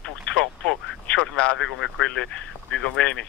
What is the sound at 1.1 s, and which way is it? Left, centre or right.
Speech, left.